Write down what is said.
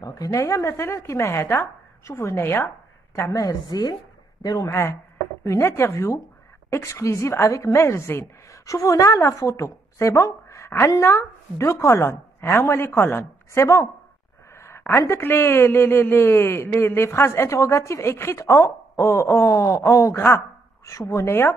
Donc هنايا مثلا كيما هذا، شوفوا هنايا تاع ماهر زين، داروا معاه une interview exclusive avec ماهر زين. شوفوا هنا la photo, c'est bon. عندنا deux colonnes، ها هما les colonnes, c'est bon. عندك les phrases interrogatives écrites en gras. شوفوا هنايا.